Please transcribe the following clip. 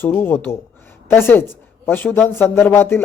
सुरू होतो. तसेच पशुधन संदर्भातील.